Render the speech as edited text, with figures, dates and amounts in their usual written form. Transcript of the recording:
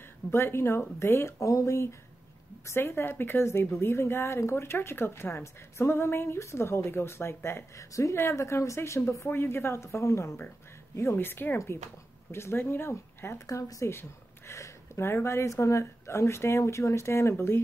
But, you know, they only say that because they believe in God and go to church a couple times. Some of them ain't used to the Holy Ghost like that. So you need to have the conversation before you give out the phone number. You're going to be scaring people. I'm just letting you know. Have the conversation. Not everybody's going to understand what you understand and believe.